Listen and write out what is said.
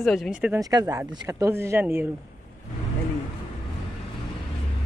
Hoje, 23 anos de casados, 14 de janeiro. Ali.